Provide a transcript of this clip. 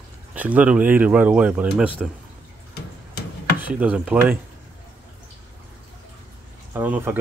She literally ate it right away, but I missed it. She doesn't play. I don't know if I got.